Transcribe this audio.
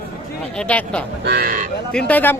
এটা একটা। তিনটাই দাম।